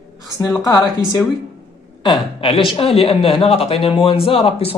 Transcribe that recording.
خصني نلقاه راه كيساوي 1. علاش 1؟ لأن هنا غتعطينا moins un راه puissance.